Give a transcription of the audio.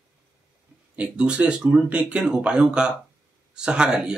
एक दूसरे स्टूडेंट ने किन उपायों का सहारा लिया?